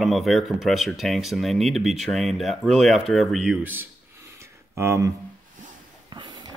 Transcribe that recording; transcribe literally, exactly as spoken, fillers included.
Of air compressor tanks, and they need to be trained at, really after every use. Um,